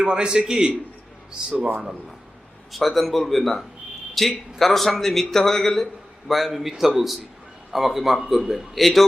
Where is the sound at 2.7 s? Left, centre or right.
Centre.